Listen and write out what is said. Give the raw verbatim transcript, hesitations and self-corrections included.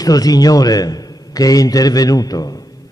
Signore che è intervenuto.